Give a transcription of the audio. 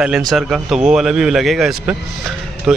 Silencer का, तो वो वाला भी लगेगा इस पर। तो।